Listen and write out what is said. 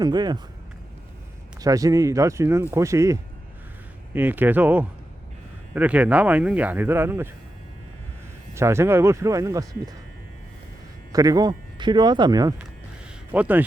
거예요. 자신이 일할 수 있는 곳이 계속 이렇게 남아 있는 게 아니더라는 거죠. 잘 생각해 볼 필요가 있는 것 같습니다. 그리고 필요하다면 어떤